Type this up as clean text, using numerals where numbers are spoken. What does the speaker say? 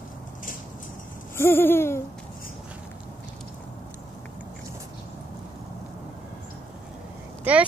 There.